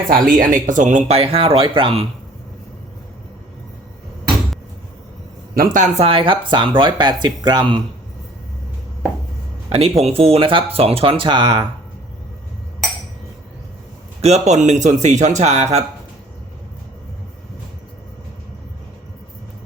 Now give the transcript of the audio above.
สาลีอเนกประสงค์ลงไป 500 กรัม น้ำตาลทรายครับ 380 กรัม อันนี้ผงฟูนะครับ 2 ช้อนชา เกลือป่น1/4ช้อนชาครับ